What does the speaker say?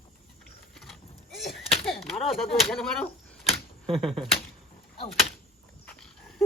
মারো দাদু, এখানে মারো।